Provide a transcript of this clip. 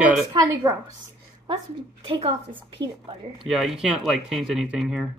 It's kind of gross. Let's take off this peanut butter. Yeah, you can't taint anything here.